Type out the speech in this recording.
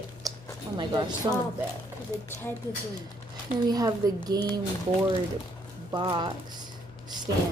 Oh my gosh, it's on the back. The type of thing. Then we have the game board box stand.